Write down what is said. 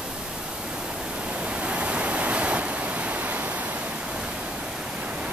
(no speech)